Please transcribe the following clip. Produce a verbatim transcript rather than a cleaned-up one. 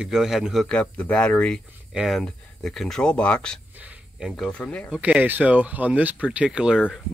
To go ahead and hook up the battery and the control box and go from there. Okay, so on this particular